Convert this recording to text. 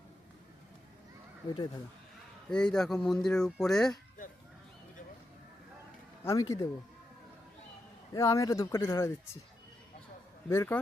ওইটাই ধরো। এই দেখো মন্দিরের উপরে। আমি কি দেবো? আমি একটা ধূপকাঠি ধরা দিচ্ছি, বের কর।